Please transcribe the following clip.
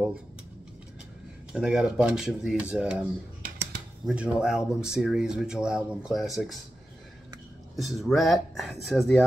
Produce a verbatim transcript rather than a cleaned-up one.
And I got a bunch of these um, original album series, original album classics. This is Ratt. It says the